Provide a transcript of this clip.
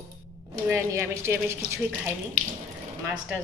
নিরামিষ টিরামিষ কিছুই খাইনি, মাছটা।